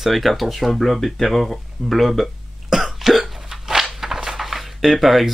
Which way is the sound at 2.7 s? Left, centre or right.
Centre.